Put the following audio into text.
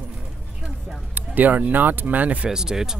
They are not manifested.